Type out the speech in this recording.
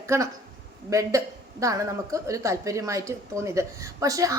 കിടക്കണം, ബെഡ്, ഇതാണ് നമുക്ക് ഒരു താല്പര്യമായിട്ട് തോന്നിയത്. പക്ഷേ.